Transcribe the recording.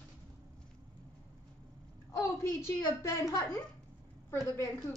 OPC of Ben Hutton for the Vancouver.